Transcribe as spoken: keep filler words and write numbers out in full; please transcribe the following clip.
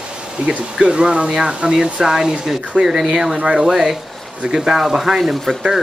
He gets a good run on the out, on the inside, and he's gonna clear Denny Hamlin right away. There's a good battle behind him for third.